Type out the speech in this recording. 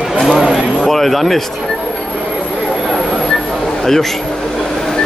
10:30. A još?